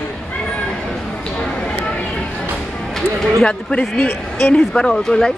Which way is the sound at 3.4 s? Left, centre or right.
Left.